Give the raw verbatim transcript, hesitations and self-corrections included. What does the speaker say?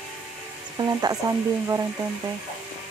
Sekalian tak sambil goreng tempe.